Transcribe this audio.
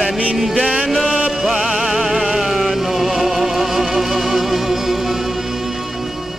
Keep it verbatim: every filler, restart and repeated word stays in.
Minden bánat.